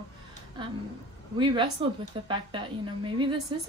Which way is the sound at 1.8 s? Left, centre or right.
Centre.